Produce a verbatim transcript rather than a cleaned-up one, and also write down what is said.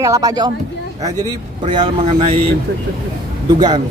Perihal apa aja, Om? Nah, jadi perihal mengenai dugaan.